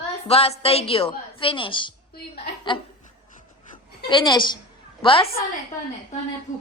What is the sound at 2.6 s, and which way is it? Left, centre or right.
Laughter, centre.